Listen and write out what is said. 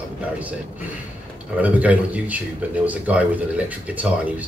Barry said. I remember going on YouTube and there was a guy with an electric guitar and he was